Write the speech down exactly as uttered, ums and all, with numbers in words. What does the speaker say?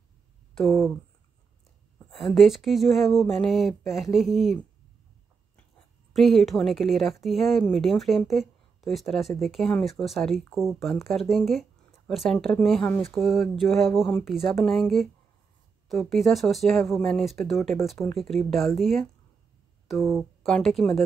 तो देचकी जो है वो मैंने पहले ही प्री हीट होने के लिए रख दी है मीडियम फ्लेम पे। तो इस तरह से देखें हम इसको सारी को बंद कर देंगे और सेंटर में हम इसको जो है वो हम पिज़्ज़ा बनाएंगे। तो पिज़्ज़ा सॉस जो है वो मैंने इस पर दो टेबलस्पून के करीब डाल दी है। तो कांटे की मदद।